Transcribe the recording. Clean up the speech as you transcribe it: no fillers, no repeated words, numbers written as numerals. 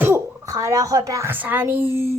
Puh, kara köpek seni.